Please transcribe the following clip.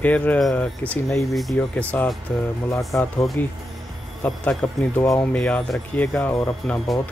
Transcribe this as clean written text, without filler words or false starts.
फिर किसी नई वीडियो के साथ मुलाकात होगी। तब तक अपनी दुआओं में याद रखिएगा और अपना बहुत।